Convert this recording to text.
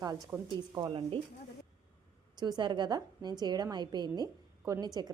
కాల్చుకొని తీసుకోవాలండి. చూసారు కదా, నేను చేయడం అయిపోయింది. కొన్ని చక్కెర.